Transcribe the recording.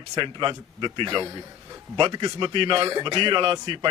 سینٹراں چ دتی جاؤ گی۔ بدقسمتی نال مدیر والا سی۔